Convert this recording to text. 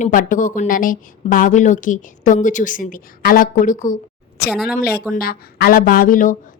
పట్టుకోకుండానే బావిలోకి తొంగి చూసింది. అలా కొడుకు చలనం లేకుండా అలా బావిలో.